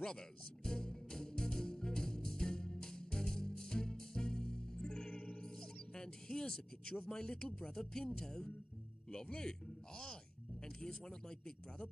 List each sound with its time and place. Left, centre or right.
0.7 s music: centre
9.1 s a man's voice: centre